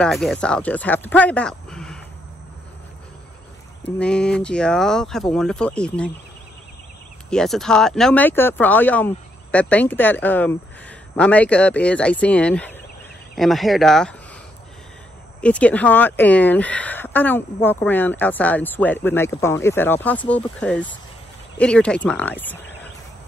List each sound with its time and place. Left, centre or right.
0.0 s speech: centre
3.8 s speech: centre
7.2 s speech: centre
15.4 s speech: centre